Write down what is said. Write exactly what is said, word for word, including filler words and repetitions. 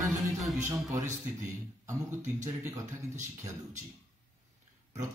ଜନିତ ବିଷମ ପରିସ୍ଥିତି ଆମକୁ ତିନି ଚାରିଟି କଥା କିନ୍ତୁ ଶିକ୍ଷା ଦଉଛି।